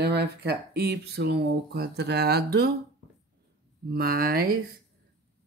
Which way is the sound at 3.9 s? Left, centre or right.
Right.